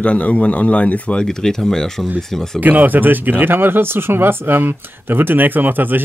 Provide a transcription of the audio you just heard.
Dann irgendwann online ist, weil gedreht haben wir ja schon ein bisschen was sogar. Genau, tatsächlich gedreht haben wir dazu schon was. Da wird demnächst auch noch tatsächlich